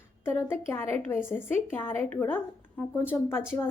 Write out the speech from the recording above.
తర్వాత క్యారెట్ వేసేసి క్యారెట్ కూడా కొంచెం పచ్చి.